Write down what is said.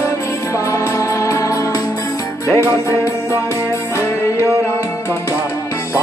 이 밤 내가 세상에 태어났단다.